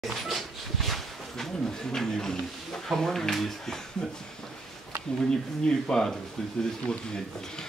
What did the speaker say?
По-моему, сегодня его нет. По-моему, есть. Ну, вы не по адресу, то есть здесь вот не отдел.